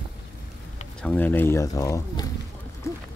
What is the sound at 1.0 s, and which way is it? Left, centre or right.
Speech, centre.